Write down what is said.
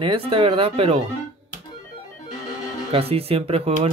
Este, ¿verdad? Pero casi siempre juego en